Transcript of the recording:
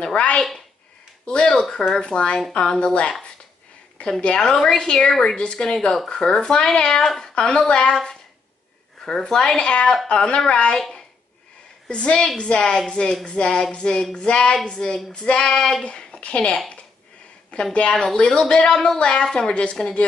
The right, little curved line on the left. Come down over here, we're just going to go curved line out on the left, curved line out on the right, zigzag, zigzag, zigzag, zigzag, connect. Come down a little bit on the left, and we're just going to do